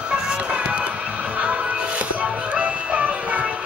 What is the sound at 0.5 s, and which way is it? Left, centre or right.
Music, right.